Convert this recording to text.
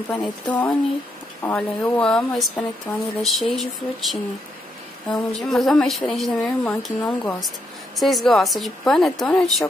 Panetone. Olha, eu amo esse panetone, ele é cheio de frutinha. Amo demais. Totalmente diferente da minha irmã, que não gosta. Vocês gostam de panetone ou de chocolate?